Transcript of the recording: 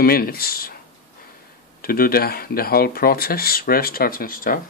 Minutes to do the whole process, restart and stuff.